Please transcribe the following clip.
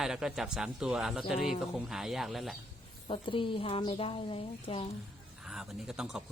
แล้วก็จับสามตัวลอตเตอรี่ก็คงหายากแล้วแหละ ลอตเตอรี่หาไม่ได้แล้วจ้า วันนี้ก็ต้องขอบคุณ